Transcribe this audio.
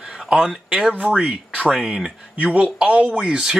On every train, you will always hear